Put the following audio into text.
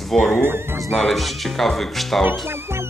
Dworu znaleźć ciekawy kształt.